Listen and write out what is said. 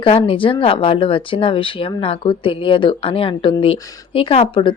ఇక నిజంగా వాళ్ళు వచ్చిన విషయం నాకు తెలియదు అని అంటుంది. ఇక అప్పుడు.